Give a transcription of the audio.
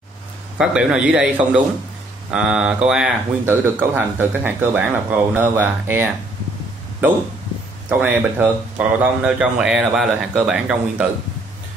Phát biểu nào dưới đây không đúng? Câu A, nguyên tử được cấu thành từ các hạt cơ bản là proton và E. Đúng. Câu này bình thường, proton, neutron và E là ba loại hạt cơ bản trong nguyên tử.